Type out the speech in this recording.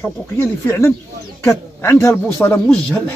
الحقوقية اللي فعلا كانت عندها البوصلة موجهة.